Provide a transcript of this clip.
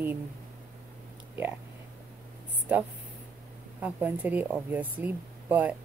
Mean, yeah, stuff happened today, obviously, but